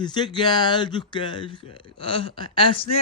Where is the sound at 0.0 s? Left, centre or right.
Centre.